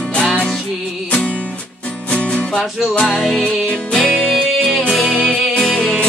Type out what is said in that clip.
Удачи, пожелай мне.